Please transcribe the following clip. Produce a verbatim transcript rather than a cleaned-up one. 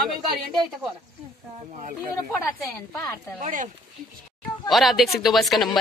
और आप देख सकते हो बस का नंबर।